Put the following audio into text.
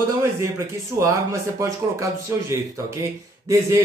Vou dar um exemplo aqui suave, mas você pode colocar do seu jeito, tá ok? Desejo.